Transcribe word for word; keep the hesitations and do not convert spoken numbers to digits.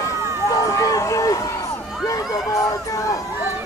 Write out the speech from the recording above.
Leave America!